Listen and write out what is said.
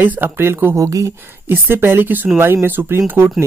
अप्रैल को होगी। इससे पहले की सुनवाई में सुप्रीम कोर्ट ने।